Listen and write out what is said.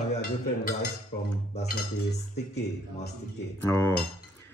Yeah, different rice from basmati, sticky, more sticky. Oh.